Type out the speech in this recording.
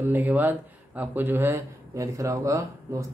करने के बाद आपको जो है यहाँ दिख रहा होगा दोस्तों।